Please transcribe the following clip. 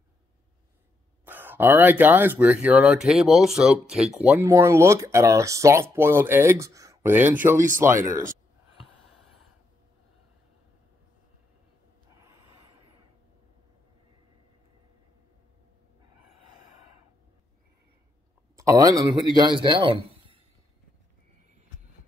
All right, guys, we're here at our table, so take one more look at our soft-boiled eggs with anchovy sliders. All right, let me put you guys down.